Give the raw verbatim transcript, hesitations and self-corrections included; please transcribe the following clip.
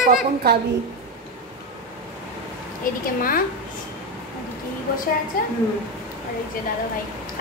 কখন খাবি? এদিকে মা, ওদিকে বসে আছে, আর এই যে দাদা ভাই।